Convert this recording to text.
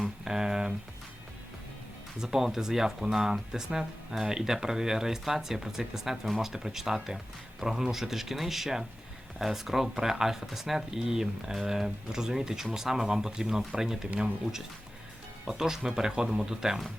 Заповнити заявку на тестнет. Іде реєстрація. Про цей тестнет ви можете прочитати, прогорнувши трішки нижче, Scroll Pre-Alpha Testnet і зрозуміти, чому саме вам потрібно прийняти в ньому участь. Отож, ми переходимо до теми.